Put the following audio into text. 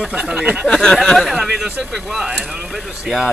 Sta lì. La ruota la vedo sempre qua, non lo vedo sempre.